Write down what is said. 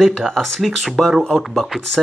Later, a sleek Subaru Outback with